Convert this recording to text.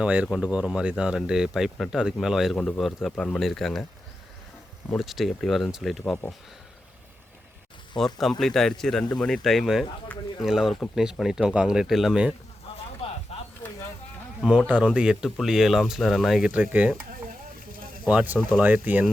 Wire கொண்டு போகிற மாதிரி தான். ரெண்டு பைப் நட்டு அதுக்கு மேலே ஒயர் கொண்டு போகிறதுக்கு பிளான் பண்ணியிருக்காங்க. முடிச்சுட்டு எப்படி வருதுன்னு சொல்லிட்டு பார்ப்போம். ஒர்க் கம்ப்ளீட் ஆகிடுச்சு. 2 மணி டைமு. எல்லா ஒர்க்கும் ஃபினிஷ் பண்ணிட்டோம். காங்கிரீட் எல்லாமே. மோட்டார் வந்து 8.7 ஆம்ஸில் ரன் ஆகிக்கிட்டு இருக்கு. வாட்ஸ் வந்து 980.